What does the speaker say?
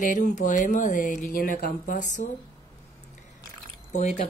Leer un poema de Liliana Campazzo, poeta.